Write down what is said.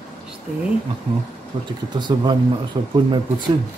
Știi? Poate că trebuie să pun mai puțin.